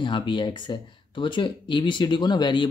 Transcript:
यहाँ भी एक्स है। तो बच्चों ABCD को ना वेरिएबल।